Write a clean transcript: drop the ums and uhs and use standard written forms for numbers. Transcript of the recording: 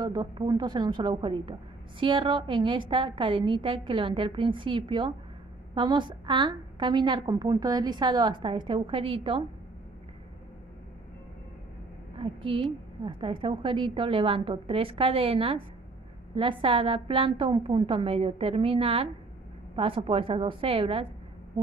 Dos puntos en un solo agujerito. Cierro en esta cadenita que levanté al principio. Vamos a caminar con punto deslizado hasta este agujerito. Aquí, hasta este agujerito, levanto tres cadenas, lazada, planto un punto medio terminal, paso por estas dos hebras.